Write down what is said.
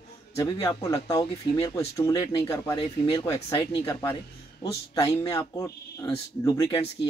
जब भी आपको लगता हो कि फीमेल को स्टिमुलेट नहीं कर पा रहे, फीमेल को एक्साइट नहीं कर पा रहे, उस टाइम में आपको लुब्रिकेंट्स की।